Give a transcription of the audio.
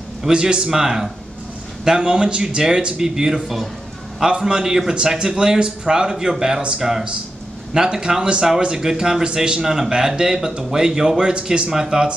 It was your smile. That moment you dared to be beautiful. Out from under your protective layers, proud of your battle scars. Not the countless hours of good conversation on a bad day, but the way your words kissed my thoughts.